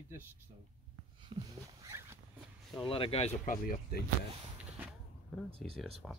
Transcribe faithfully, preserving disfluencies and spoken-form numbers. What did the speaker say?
Discs though. So a lot of guys will probably update that. It's easy to swap.